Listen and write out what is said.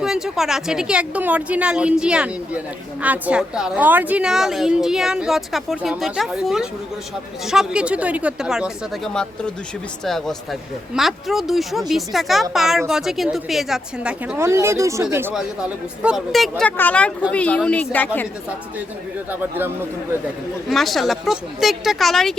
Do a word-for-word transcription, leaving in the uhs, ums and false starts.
সিকোয়েন্সও করা আছে। এটা কি একদম অরিজিনাল ইন্ডিয়ান? ইন্ডিয়ান একদম। আচ্ছা, অরিজিনাল ইন্ডিয়ান গজ কাপড় কিন্তু এটা, ফুল শুরু করে সবকিছু সবকিছু তৈরি করতে পারবেন। গজটা থাকে মাত্র দুইশো বিশ টাকা গজ থাকবে। মাত্র দুইশো বিশ টাকা পার গজে কিন্তু পেয়ে যাচ্ছেন। দেখেন, অনলি দুইশো বিশ। প্রত্যেকটা কালার খুবই ইউনিক দেখেন। নিতে চাচ্ছি তো এই জন্য ভিডিওটা আবার দিলাম নতুন করে, দেখেন। মাশাআল্লাহ, প্রত্যেকটা কালারই।